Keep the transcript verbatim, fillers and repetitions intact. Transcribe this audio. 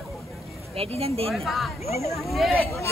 වැඩි නම් දෙන්න.